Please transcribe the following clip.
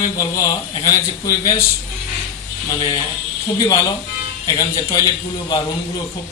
আমি বলবো, এখানে যে পরিবেশ মানে খুবই ভালো। এখানে যে টয়লেটগুলো বা রুমগুলো খুব।